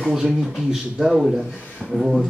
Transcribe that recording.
Уже не пишет, да, Оля? Вот.